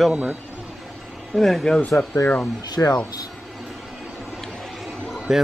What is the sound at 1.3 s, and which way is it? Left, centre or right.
Speech, centre.